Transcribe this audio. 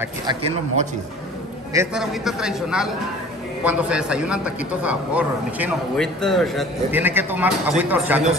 Aquí en Los Mochis. Esta es la agüita tradicional cuando se desayunan taquitos a vapor, mi chino. Agüita de horchata. Tiene que tomar agüita de horchata.